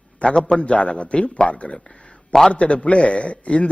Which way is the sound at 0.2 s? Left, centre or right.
Left.